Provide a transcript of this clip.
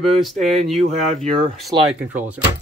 Boost, and you have your slide controls.